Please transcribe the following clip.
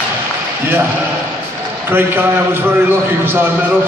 Yeah, great guy. I was very lucky because I met up.